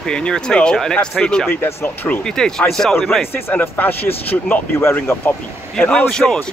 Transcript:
And you're a teacher, an ex-teacher. Absolutely, that's not true. You did. You I said a racist and a fascist should not be wearing a poppy. Where was yours?